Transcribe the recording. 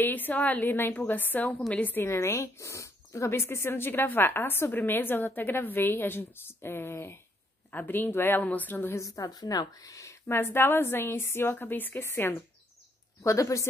Sei lá, ali na empolgação, como eles têm neném, eu acabei esquecendo de gravar. A sobremesa eu até gravei, a gente abrindo ela, mostrando o resultado final. Mas da lasanha em si eu acabei esquecendo. Quando eu percebi